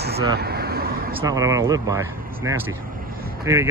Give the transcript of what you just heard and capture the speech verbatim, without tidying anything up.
This is, uh, it's not what I want to live by. It's nasty. Anyway,